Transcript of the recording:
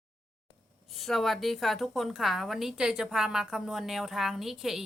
สวัสดีค่ะทุกคนค่ะ วันนี้เจจะพามาคำนวณแนวทางนิเคอิ